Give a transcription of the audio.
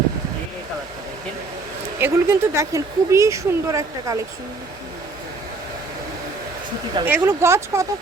এই কালারটা দেখেন। এগুলো কিন্তু দেখেন খুবই সুন্দর একটা কালেকশন। সুতি কালেকশন। এগুলো গজ কত?